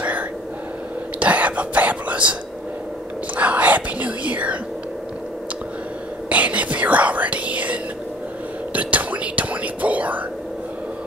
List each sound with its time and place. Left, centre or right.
1.2 s whispering: right
3.3 s whispering: right
6.2 s whispering: right